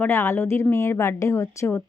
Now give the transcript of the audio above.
পরে আলোদির মেয়ের বার্থডে হচ্ছে, ওর।